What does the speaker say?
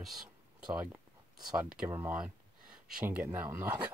So I decided to give her mine. She ain't getting that one, though.